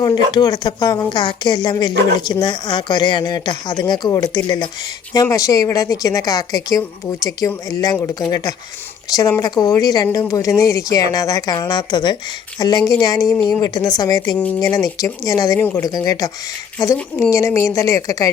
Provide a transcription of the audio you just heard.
കൊണ്ടിട്ട് കൊടുത്തപ്പോൾ അവൻ കാക്കയെല്ലാം വെല്ലുവിളിക്കുന്ന ആ കൊരയാണ് കേട്ടോ. അതുങ്ങൾക്ക് കൊടുത്തില്ലല്ലോ ഞാൻ. പക്ഷേ ഇവിടെ നിൽക്കുന്ന കാക്കയ്ക്കും പൂച്ചയ്ക്കും എല്ലാം കൊടുക്കും കേട്ടോ. പക്ഷെ നമ്മുടെ കോഴി രണ്ടും പൊരുന്നിരിക്കുകയാണ്, അതാ കാണാത്തത്. അല്ലെങ്കിൽ ഞാൻ ഈ മീൻ വെട്ടുന്ന സമയത്ത് ഇങ്ങനെ നിൽക്കും, ഞാൻ അതിനും കൊടുക്കും കേട്ടോ. അതും ഇങ്ങനെ മീൻ തലയൊക്കെ.